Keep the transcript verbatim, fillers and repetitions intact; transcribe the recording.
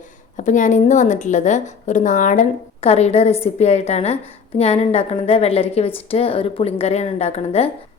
അപ്പോൾ ഞാൻ ഇന്ന് വന്നിട്ടുള്ളത് ഒരു നാടൻ കറിയുടെ റെസിപ്പി ആയിട്ടാണ്. അപ്പോൾ ഞാൻ ഉണ്ടാക്കുന്നത് വെള്ളരിക്ക വെച്ചിട്ട് ഒരു പുളിങ്കറിയാണ് ഉണ്ടാക്കുന്നത്.